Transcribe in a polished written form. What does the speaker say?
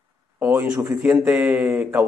o insuficiente